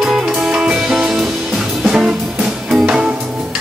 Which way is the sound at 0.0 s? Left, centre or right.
Centre.